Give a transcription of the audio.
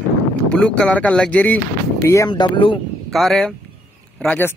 Blue colour का luxury BMW car है। राजस्थान।